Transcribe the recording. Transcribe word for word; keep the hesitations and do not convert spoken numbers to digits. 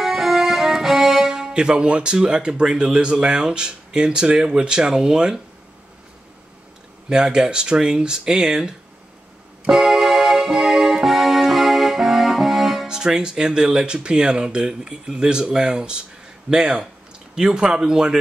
If I want to, I can bring the Lizard Lounge into there with channel one. Now I got strings and strings and the electric piano, the Lizard Lounge. Now, you probably wonder,